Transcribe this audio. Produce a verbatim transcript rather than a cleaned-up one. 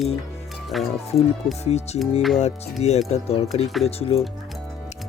ফুলকপি চিংড়ি মাছ দিয়ে একটা তরকারি করেছিল।